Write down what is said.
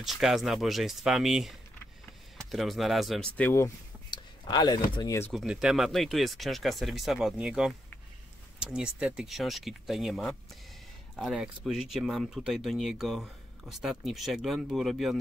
Z nabożeństwami, którą znalazłem z tyłu, ale no to nie jest główny temat. No i tu jest książka serwisowa od niego. Niestety książki tutaj nie ma, ale jak spojrzycie, mam tutaj do niego ostatni przegląd, był robiony.